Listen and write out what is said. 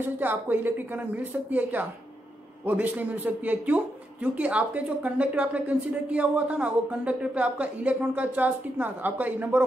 से क्या आपको इलेक्ट्रिक करंट मिल सकती है क्या? ऑब्वियसली मिल सकती है। क्यों? क्योंकि आपके जो कंडक्टर आपने कंसीडर किया हुआ था ना, वो कंडक्टर पे आपका इलेक्ट्रॉन का चार्ज कितना था, आपका नंबर।